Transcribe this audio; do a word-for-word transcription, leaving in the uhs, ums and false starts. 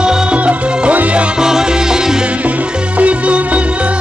Voy a morir si tú no estás.